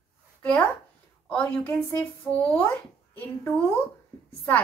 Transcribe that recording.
Clear? Or you can say 4 into psi.